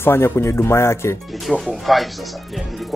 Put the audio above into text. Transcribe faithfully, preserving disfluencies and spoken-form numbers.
Fanya kwenye huduma yake. Nikiwa form five sasa. Yeah. Nilikuwa.